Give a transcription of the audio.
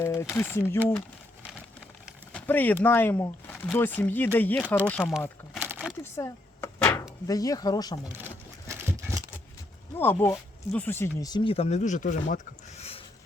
Цю сім'ю приєднаємо до сім'ї, де є хороша матка. От і все. Де є хороша матка. Ну або до сусідньої сім'ї, там не дуже теж матка.